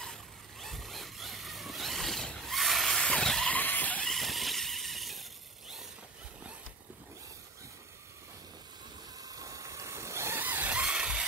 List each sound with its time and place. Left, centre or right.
0.0 s vehicle: centre
9.2 s vehicle: centre